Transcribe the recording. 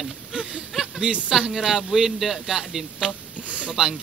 Bisa ngerabuin dâ' ka'dinto papangghiyân.